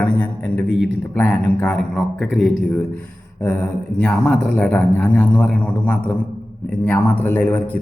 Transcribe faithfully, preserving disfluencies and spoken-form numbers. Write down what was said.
ഞാൻ എന്റെ വീടിന്റെ പ്ലാനും കാര്യങ്ങളും ഒക്കെ ക്രിയേറ്റ് ചെയ്തത്. ഞാൻ മാത്രമല്ല കേട്ടോ, ഞാൻ ഞാൻ എന്ന് പറയണോണ്ട് മാത്രം ഞാൻ മാത്രമല്ല അതിൽ വർക്ക് ചെയ്തത്.